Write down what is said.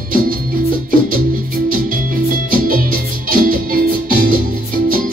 (no speech)